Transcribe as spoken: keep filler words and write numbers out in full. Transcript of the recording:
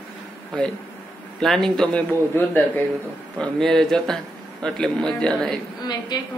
ભાઈ, પ્લાનિંગ તો મેં બહુ જોરદાર કર્યું હતું, પણ મેરેજ હતા એટલે મજા ના આવી. મેં કેક.